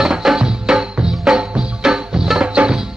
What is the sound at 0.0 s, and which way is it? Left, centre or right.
Music, centre.